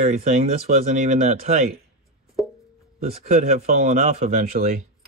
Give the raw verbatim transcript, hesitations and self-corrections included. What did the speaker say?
Thing, this wasn't even that tight. This could have fallen off eventually.